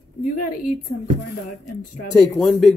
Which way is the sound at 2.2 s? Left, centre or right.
Centre.